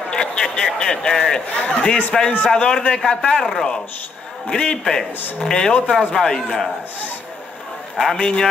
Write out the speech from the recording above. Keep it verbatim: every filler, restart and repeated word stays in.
Dispensador de catarros, gripes e outras vainas. A miña.